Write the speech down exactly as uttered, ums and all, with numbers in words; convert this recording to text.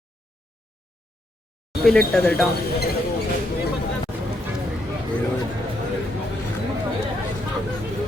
ഉപ്പിലിട്ടത് കേട്ടോ.